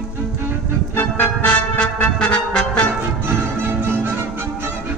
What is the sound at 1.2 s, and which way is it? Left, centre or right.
Music, centre.